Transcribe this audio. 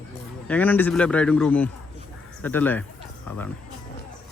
എങ്ങനെയുണ്ട് സിബിലെ ബ്രൈഡും ഗ്രൂമും? സെറ്റല്ലേ? അതാണ്.